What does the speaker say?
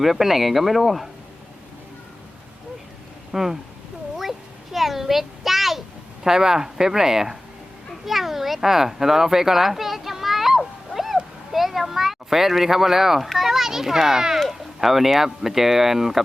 แล้วไปไหนกันก็ไม่รู้ โอ้ยเสียงเวทใจ ใช่ป่ะเฟซไปไหนอ่ะ เสียงเวท เออรอน้องเฟซก่อนนะ เพชรจะมาแล้วอุ๊ยเพชรจะมา เฟซสวัสดีครับมาแล้ว สวัสดีค่ะ ครับวันนี้ครับมาเจอกันกับ